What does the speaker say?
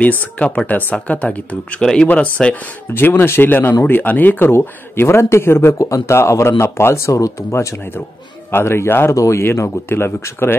ಸಿಕ್ಕಾಪಟ್ಟೆ ಸಖತ್ತಾಗಿತ್ತು ವೀಕ್ಷಕರೇ. ಇವರ ಜೀವನ ಶೈಲಿಯನ್ನ ನೋಡಿ ಅನೇಕರು ಇವರಂತೆ ಇರಬೇಕು ಅಂತ ಅವರನ್ನ ಪಾಲಿಸೋರು ತುಂಬಾ ಜನ ಇದ್ರು. ಆದ್ರೆ ಯಾರ್ದೋ ಏನೋ ಗೊತ್ತಿಲ್ಲ ವೀಕ್ಷಕರೇ.